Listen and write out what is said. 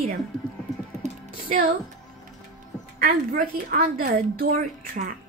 Them. So I'm working on the door track.